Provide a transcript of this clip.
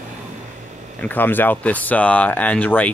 And comes out this end right